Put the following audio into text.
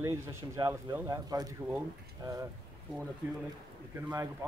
Zoals je hem zelf wil, hè, buitengewoon. Gewoon natuurlijk. Je kunt hem eigenlijk op